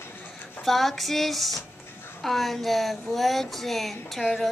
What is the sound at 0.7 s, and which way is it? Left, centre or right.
Speech, centre.